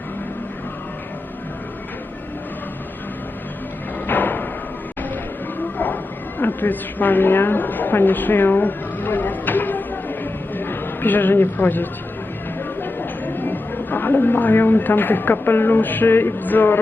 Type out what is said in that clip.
A tu jest szwalnia. Panie szyją. Pisze, że nie wchodzić. Ale mają tam tych kapeluszy i wzorów.